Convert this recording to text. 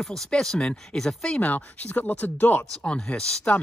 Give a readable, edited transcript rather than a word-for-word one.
Beautiful specimen is a female. She's got lots of dots on her stomach.